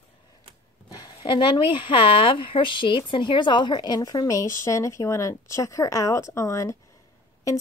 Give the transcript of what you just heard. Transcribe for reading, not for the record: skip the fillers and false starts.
And then we have her sheets, and here's all her information if you want to check her out on